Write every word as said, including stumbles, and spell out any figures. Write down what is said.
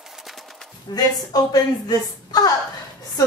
This opens this up so